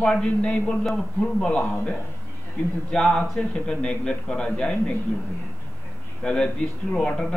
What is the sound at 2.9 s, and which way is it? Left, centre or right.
A man's voice, centre.